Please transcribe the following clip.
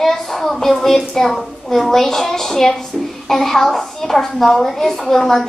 Who believe that relationships and healthy personalities will not.